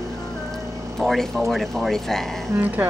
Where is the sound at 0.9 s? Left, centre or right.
Centre.